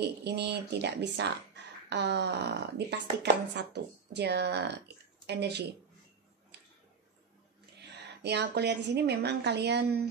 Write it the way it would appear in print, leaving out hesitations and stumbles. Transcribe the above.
Ini tidak bisa dipastikan satu energi. Yang aku lihat di sini memang kalian.